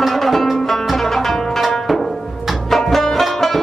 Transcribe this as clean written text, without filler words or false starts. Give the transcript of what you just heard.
(no speech)